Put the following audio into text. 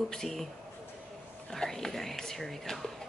Oopsie. All right, you guys, here we go.